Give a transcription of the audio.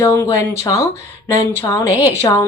ဒုံကွမ်ချောင်း၊နန်ချောင်းနဲ့ရောင်